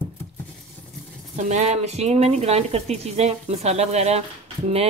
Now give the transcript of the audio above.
तो मैं मशीन में नहीं ग्राइंड करती चीज़ें, मसाला वगैरह। मैं।